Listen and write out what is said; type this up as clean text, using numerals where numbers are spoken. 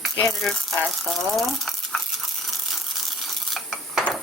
깨를 빻아서.